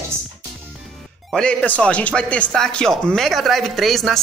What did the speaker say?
Olha aí, pessoal, a gente vai testar aqui, ó, Mega Drive 3 na